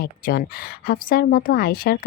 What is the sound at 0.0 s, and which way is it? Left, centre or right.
Speech, left.